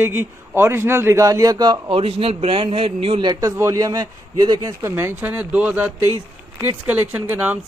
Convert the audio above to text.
Original regalia का original brand है, new latest volume है। ये देखें, इस पर मेंशन है 2023 किड्स कलेक्शन के नाम।